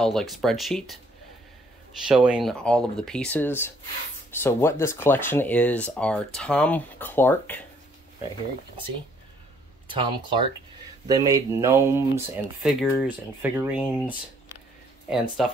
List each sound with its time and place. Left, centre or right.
0.0 s speech: centre
2.0 s speech: centre
9.9 s speech: centre